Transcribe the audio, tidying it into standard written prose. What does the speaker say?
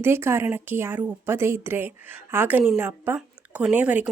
ಇದೇ ಕಾರಣಕ್ಕೆ ಯಾರೂ ಒಪ್ಪದೇ ಇದ್ದರೆ ಆಗ ನಿನ್ನ ಅಪ್ಪ ಕೊನೆವರೆಗೂ.